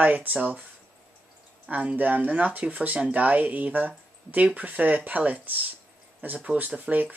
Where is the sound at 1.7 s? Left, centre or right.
Right.